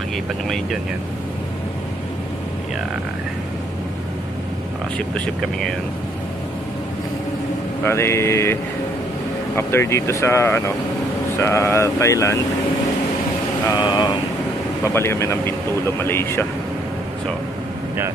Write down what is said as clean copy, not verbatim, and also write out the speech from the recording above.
Makikita nyo ngayon dyan, yan. Yeah. Naka-ship to ship kami ngayon. Bali, after dito sa ano, sa Thailand, babalik kami ng Bintulu, Malaysia. So, yan.